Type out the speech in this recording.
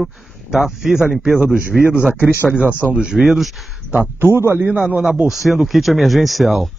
Tá? Fiz a limpeza dos vidros, a cristalização dos vidros, tá tudo ali na bolsinha do kit emergencial.